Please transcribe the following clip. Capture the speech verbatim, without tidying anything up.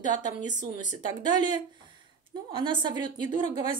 там не сунусь и так далее. Ну, она соврет недорого, возьмет.